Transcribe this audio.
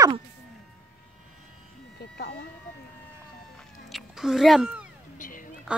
Buram.